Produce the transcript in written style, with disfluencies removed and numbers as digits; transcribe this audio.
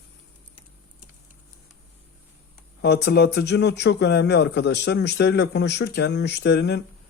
Hatırlatıcı not çok önemli arkadaşlar. Müşteriyle konuşurken müşterinin